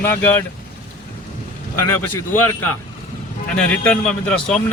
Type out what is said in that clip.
જુનાગઢ અને પછી દ્વારકા અને રિટર્નમાં મિત્રો સોમનાથ.